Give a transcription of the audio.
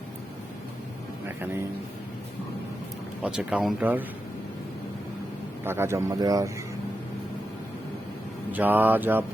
এখানে হচ্ছে কাউন্টার, টাকা জমা দেওয়ার যা যা।